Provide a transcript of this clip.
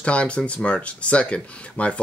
Time since March 2nd. My